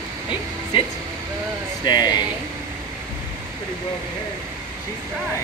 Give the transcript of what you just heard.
Hey, sit. Good. Stay. Pretty well behaved. She's shy.